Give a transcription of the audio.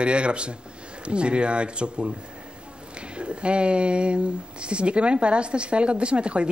Περιέγραψε η κυρία Κιτσοπούλου. Στη συγκεκριμένη παράσταση θα έλεγα ότι δεν συμμετέχω.